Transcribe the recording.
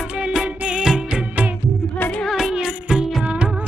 चल देख के भर आई अखियाँ।